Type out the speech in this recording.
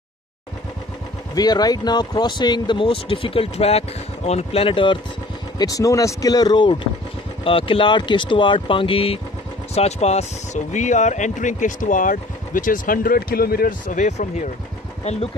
We are right now crossing the most difficult track on planet Earth. It's known as Killer Road. Kilad, Kishtwar, Pangi, Sach Pass. So we are entering Kishtwar, which is 100 kilometers away from here. And look